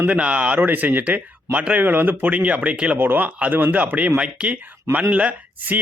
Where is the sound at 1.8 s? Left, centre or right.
Right.